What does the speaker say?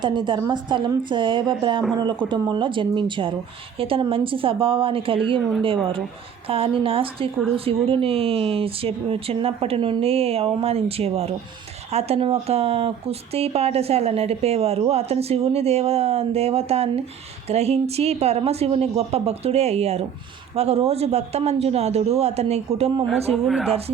అతని ధర్మస్థలం శైవ బ్రాహ్మణుల కుటుంబంలో జన్మించారు. ఇతను మంచి స్వభావాన్ని కలిగి ఉండేవారు. కానీ నాస్తికుడు, శివుడిని చిన్నప్పటి నుండి అవమానించేవారు. అతను ఒక కుస్తీ పాఠశాల నడిపేవారు. అతను శివుని దేవతాన్ని గ్రహించి పరమశివుని గొప్ప భక్తుడే అయ్యారు. ఒకరోజు భక్త మంజునాథుడు అతని కుటుంబము శివుని.